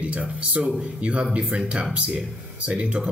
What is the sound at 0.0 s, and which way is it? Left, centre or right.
Speech, right.